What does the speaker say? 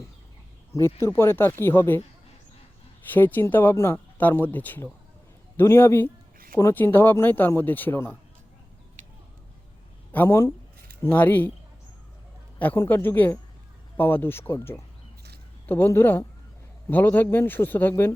মৃত্যুর পরে তার কি হবে সেই চিন্তাভাবনা তার মধ্যে ছিল। দুনিয়াবি কোনো চিন্তাভাবনাই তার মধ্যে ছিল না। এমন নারী এখনকার যুগে পাওয়া দুষ্কর্য। তো বন্ধুরা, ভালো থাকবেন, সুস্থ থাকবেন।